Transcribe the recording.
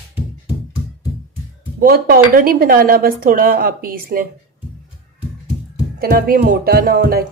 बहुत पाउडर नहीं बनाना, बस थोड़ा आप पीस लें, इतना भी मोटा ना होना।